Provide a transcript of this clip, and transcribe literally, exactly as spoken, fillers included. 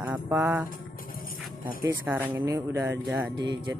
Apa, tapi sekarang ini udah jadi jet.